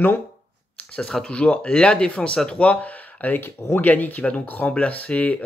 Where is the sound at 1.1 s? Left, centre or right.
Centre; by 4.6 s left.